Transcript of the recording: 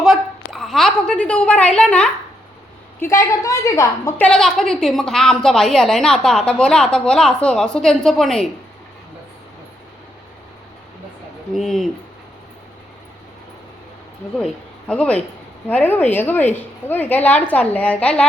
सोबत हा फक्त तिथं उभा राहिला ना की काय करतो माहिती आहे का, मग त्याला दाखवत येते, मग हा आमचा भाई आलाय ना, आता आता बोला, आता बोला, असं असं त्यांचं पण आहे. अगं बाई, अगं बाई, अरे गं बाई, अगं बाई, अगं बाई, काय लाड चाललंय, काय लाड.